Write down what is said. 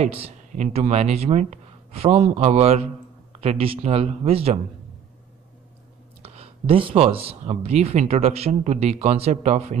Into management from our traditional wisdom. This was a brief introduction to the concept of